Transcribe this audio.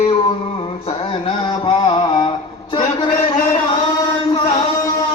उंच नभा. चक्रधरांचा.